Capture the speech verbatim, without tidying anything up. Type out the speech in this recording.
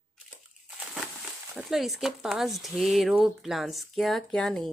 मतलब इसके पास ढेरों प्लांट्स, क्या क्या नहीं।